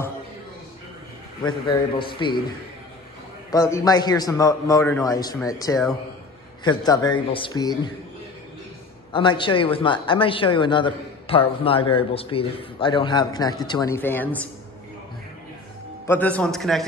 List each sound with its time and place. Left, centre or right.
2.0 s speech: centre
3.5 s speech: centre
9.1 s speech: centre
16.1 s a man's voice: centre